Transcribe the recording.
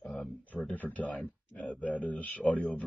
for a different time. That is audio.